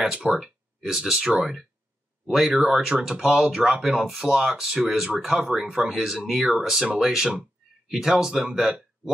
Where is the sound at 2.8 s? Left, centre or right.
Centre.